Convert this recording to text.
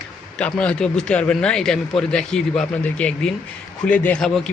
তো আপনারা হয়তো বুঝতে পারবেন না, এটা আমি পরে দেখিয়ে দিব আপনাদেরকে, একদিন খুলে দেখাবো। কি।